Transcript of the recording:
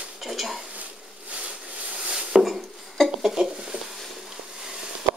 Jojo.